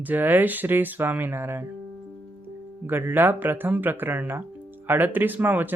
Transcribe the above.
જય શ્રી સ્વામિનારાયણ. ગઢડા પ્રથમ પ્રકરણના 38મા વચન.